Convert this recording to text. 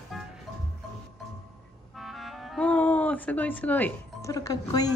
おー、すごいすごい。トロかっこいい。